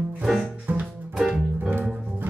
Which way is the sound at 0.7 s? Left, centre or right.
Right.